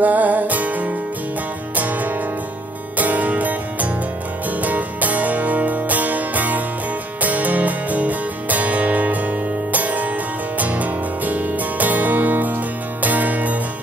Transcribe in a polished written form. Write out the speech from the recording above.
Line.